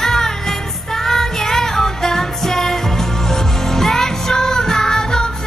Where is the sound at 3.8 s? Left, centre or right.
Centre.